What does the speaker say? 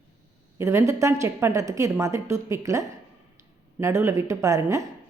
இது வெந்துட்டான்னு செக் பண்ணுறதுக்கு இது மாதிரி டூத்பிக்கில் நடுவில் விட்டு பாருங்கள்.